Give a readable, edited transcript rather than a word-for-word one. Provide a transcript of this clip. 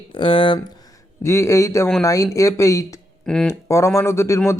G8 এবং 9F8 পরমাণু দুটির মধ্যে।